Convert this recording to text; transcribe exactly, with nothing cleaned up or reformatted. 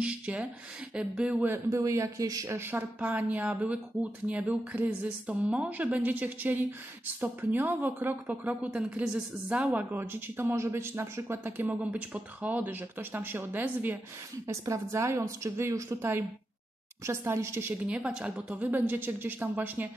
Były, były jakieś szarpania, były kłótnie, był kryzys, to może będziecie chcieli stopniowo, krok po kroku ten kryzys załagodzić i to może być na przykład takie mogą być podchody, że ktoś tam się odezwie, sprawdzając, czy wy już tutaj przestaliście się gniewać, albo to wy będziecie gdzieś tam właśnie.